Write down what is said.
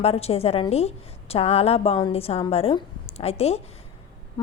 చేశారండి, చాలా బాగుంది సాంబారు. అయితే.